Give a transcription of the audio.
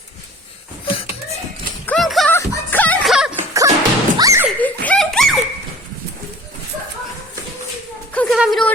Kanka, kanka, kanka, kanka. Kanka ben bir.